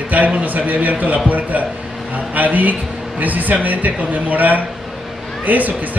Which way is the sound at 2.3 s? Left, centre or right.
Right.